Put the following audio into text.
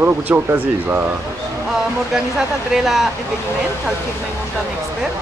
Rog, cu ce ocazie ești la... Am organizat al treilea eveniment al firmei Montan Expert.